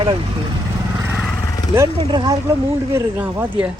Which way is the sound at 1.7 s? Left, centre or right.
Centre.